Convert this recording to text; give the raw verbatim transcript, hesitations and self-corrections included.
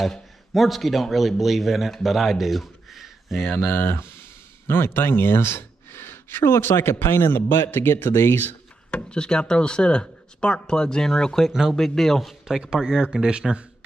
Mortski don't really believe in it, but I do. And uh, the only thing is, sure looks like a pain in the butt to get to these. Just got to throw a set of spark plugs in real quick, no big deal. Take apart your air conditioner.